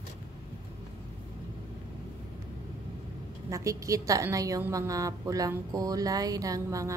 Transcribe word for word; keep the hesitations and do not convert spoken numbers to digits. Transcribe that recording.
Nakikita na yung mga pulang kulay ng mga